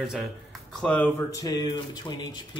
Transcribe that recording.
There's a clove or two in between each piece.